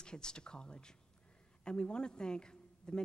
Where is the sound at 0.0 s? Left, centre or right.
Left.